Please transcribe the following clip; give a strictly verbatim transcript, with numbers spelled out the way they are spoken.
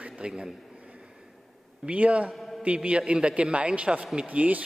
Durchdringen. Wir, die wir in der Gemeinschaft mit Jesus